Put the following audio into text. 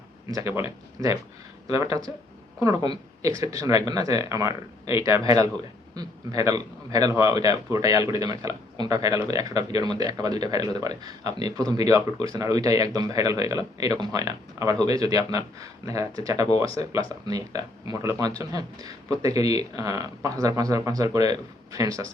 যাকে বলে। যাই হোক, তো ব্যাপারটা হচ্ছে কোনো রকম এক্সপেকটেশন রাখবেন না যে আমার এইটা ভাইরাল হবে। ভাইরাল ভাইরাল হওয়া ওইটা পুরোটাই অ্যালগোরিদমের খেলা। কোনটা ভাইরাল হবে, 100টা ভিডিওর মধ্যে একটা বা দুইটা ভাইরাল হতে পারে। আপনি প্রথম ভিডিও আপলোড করছেন আর ওইটাই একদম ভাইরাল হয়ে গেল, এরকম হয় না। আবার হবে যদি আপনার দেখা যাচ্ছে চারটা বউ আছে প্লাস আপনি একটা, মোট হলো 5 জন, হ্যাঁ, প্রত্যেকেরই 5,000 5,000 5,000 করে ফ্রেন্ডস আছে।